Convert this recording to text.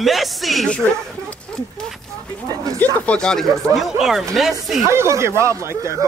Messy. Get the fuck out of here, bro. You are messy. How you going to get robbed like that, bro?